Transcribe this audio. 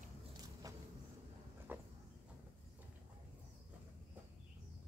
(no speech)